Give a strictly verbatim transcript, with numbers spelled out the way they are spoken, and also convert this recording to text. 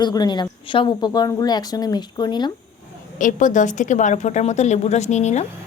হলুদ গুঁড়ো নিলাম। সব উপকরণগুলো একসঙ্গে মিক্সড করে নিলাম। এরপর দশ থেকে বারো ফোঁটার মতো লেবুর রস নিয়ে নিলাম।